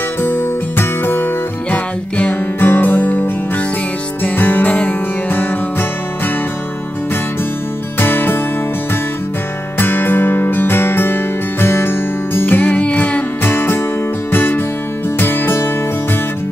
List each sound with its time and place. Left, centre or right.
0.2 s music: left
1.7 s music: left
2.6 s music: left
8.0 s music: left
9.8 s music: left